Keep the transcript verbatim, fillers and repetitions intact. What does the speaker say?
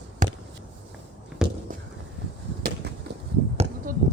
Ну тут.